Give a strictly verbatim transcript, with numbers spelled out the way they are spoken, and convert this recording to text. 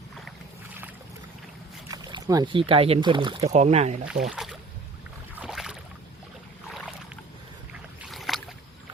มันขี่ไกลเห็นเพิ่นอยู่เจ้าของหน้านี่แหละพอ